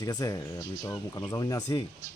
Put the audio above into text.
ঠিক আছে, আমি তো মুকানো যাওয়াই আছি।